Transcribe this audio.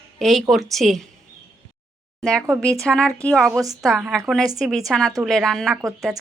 এই করছি। দেখো বিছানার কি অবস্থা, এখন এসছি বিছানা তুলে রান্না করতে।